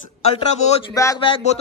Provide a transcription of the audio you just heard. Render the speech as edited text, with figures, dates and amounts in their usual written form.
Ultra watch, bag वैग, बोतल।